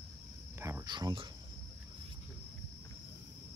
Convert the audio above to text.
Power trunk.